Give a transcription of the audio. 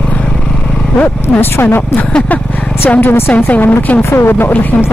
Oh, no, let's try not. See, I'm doing the same thing. I'm looking forward, not looking